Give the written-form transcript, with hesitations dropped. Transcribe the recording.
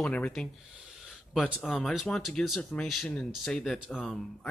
And everything. But I just wanted to get this information and say that I